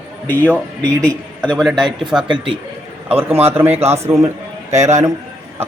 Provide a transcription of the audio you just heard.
DO, DD, അതേപോലെ diet faculty, അവർക്ക് മാത്രമേ ക്ലാസ് റൂമിൽ കയറാനും.